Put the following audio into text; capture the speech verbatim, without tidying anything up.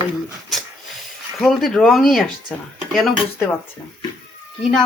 হলদির রঙই আসছে না, কেন বুঝতে পারছি না। কি না।